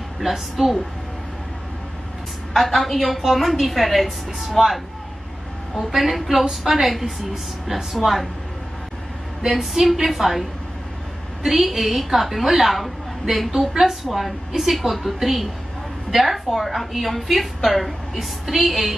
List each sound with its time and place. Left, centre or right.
0.2 s a woman's voice: centre
2.5 s a woman's voice: centre
5.9 s a woman's voice: centre
9.5 s a woman's voice: centre
11.4 s a woman's voice: centre
14.0 s a woman's voice: centre